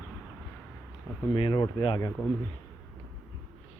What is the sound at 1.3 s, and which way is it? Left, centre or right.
Speech, left.